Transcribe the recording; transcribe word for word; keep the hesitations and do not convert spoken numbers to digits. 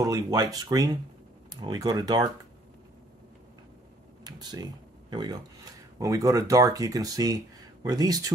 Totally white screen. When we go to dark, let's see, here we go. When we go to dark, you can see where these two